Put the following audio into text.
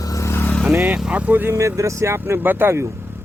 અને આખું જે મેં દ્રશ્ય આપને બતાવ્યું.